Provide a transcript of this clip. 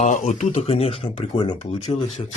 А отут, конечно, прикольно получилося.